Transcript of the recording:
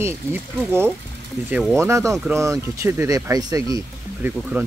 이쁘고 이제 원하던 그런 개체들의 발색이 그리고 그런